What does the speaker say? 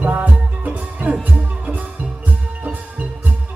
การ